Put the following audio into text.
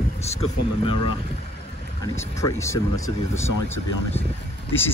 Scuff on the mirror, and it's pretty similar to the other side, to be honest. This is